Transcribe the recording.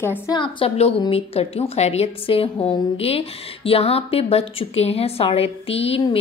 कैसे आप सब लोग? उम्मीद करती हूँ खैरियत से होंगे। यहाँ पे बज चुके हैं 3:30।